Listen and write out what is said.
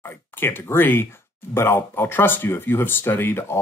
I can't agree, but I'll trust you if you have studied